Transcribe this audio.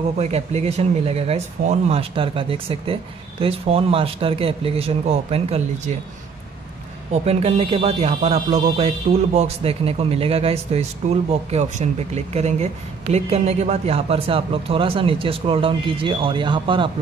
लोगों को एक एप्लीकेशन मिलेगा guys phone master का, देख सकते हैं। तो इस फ़ोन मास्टर के एप्लीकेशन को ओपन कर लीजिए। ओपन करने के बाद यहाँ पर आप लोगों को एक टूल बॉक्स देखने को मिलेगा गाइस। तो इस टूल बॉक्स के ऑप्शन पे क्लिक करेंगे। क्लिक करने के बाद यहाँ पर से आप लोग थोड़ा सा नीचे स्क्रॉल डाउन कीजिए और यहाँ पर आप